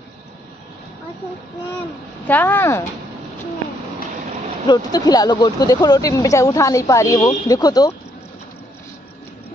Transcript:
क्या रोटी तो खिला लो गोट को, देखो रोटी बेचारा उठा नहीं पा रही है वो, देखो तो।